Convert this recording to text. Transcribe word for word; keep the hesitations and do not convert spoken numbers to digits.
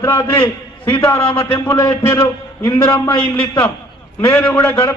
Bhadradri Sitarama temple చెప్పారు, ఇందిరమ్మ ఇండ్లు ఇస్తాం. నేను కూడా గడప.